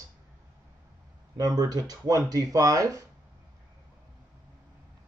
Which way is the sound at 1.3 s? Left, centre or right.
Right.